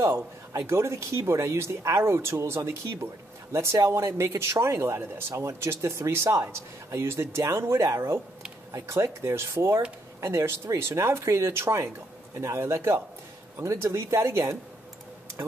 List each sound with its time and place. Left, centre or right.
0.0 s speech: right